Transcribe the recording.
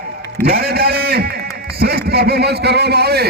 જ્યારે જ્યારે શ્રેષ્ઠ પરફોર્મન્સ કરવામાં આવે.